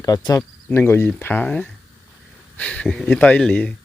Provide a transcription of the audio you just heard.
Kom txog 28 phav ib toj ib li.